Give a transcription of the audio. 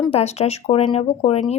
Brush trash করে নেব, করে নিয়ে।